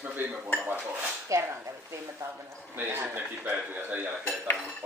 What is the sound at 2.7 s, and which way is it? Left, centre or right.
Speech, right.